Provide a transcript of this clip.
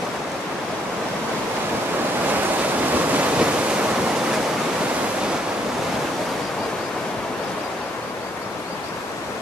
(no speech)